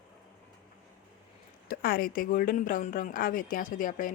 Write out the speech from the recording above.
તો આ રીતે ગોલ્ડન બ્રાઉન રંગ આવે ત્યાં સુધી આપણે.